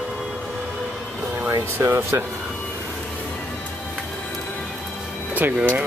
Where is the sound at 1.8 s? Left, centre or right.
Right.